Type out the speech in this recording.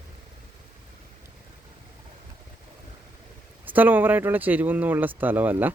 സ്ഥലം ഓവറായിട്ടുള്ള ചെരിവൊന്നുമുള്ള സ്ഥലമല്ല.